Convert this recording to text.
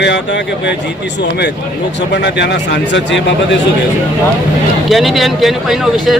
રહ્યા હતા કે ભાઈ જીતીશું અમે જ. લોકસભાના ત્યાંના સાંસદ છે, એ બાબતે શું કહેશો? ગેનીબેન ગેનીભાઈનો વિશેષ.